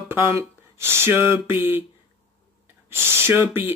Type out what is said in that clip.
Pump should be